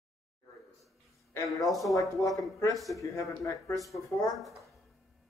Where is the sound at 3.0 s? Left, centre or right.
Left.